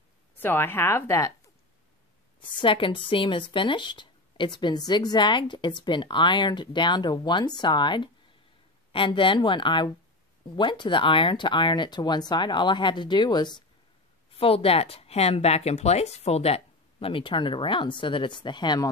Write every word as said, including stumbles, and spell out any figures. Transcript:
So I have that second seam is finished. It's been zigzagged. It's been ironed down to one side. And then when I went to the iron to iron it to one side, all I had to do was fold that hem back in place, fold that, let me turn it around so that it's the hem on.